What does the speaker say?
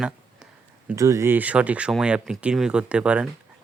যদি সঠিক সময়ে আপনি কৃমি করতে পারেন।